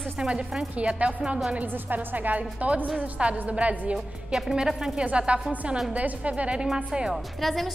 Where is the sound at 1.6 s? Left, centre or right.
Right.